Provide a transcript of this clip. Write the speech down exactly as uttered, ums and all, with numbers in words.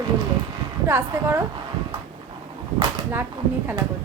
বললো একটু আস্তে করো, লাট্টু নিয়ে খেলা করছে।